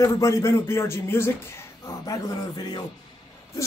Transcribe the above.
Everybody, Ben with BRG Music, back with another video. This